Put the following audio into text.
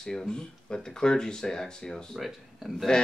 Axios. Let the clergy say Axios. Right. And